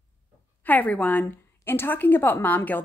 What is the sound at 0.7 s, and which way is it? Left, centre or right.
A woman's voice, centre.